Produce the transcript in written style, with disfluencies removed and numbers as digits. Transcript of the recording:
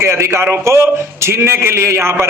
के अधिकारों को छीनने के लिए यहाँ पर।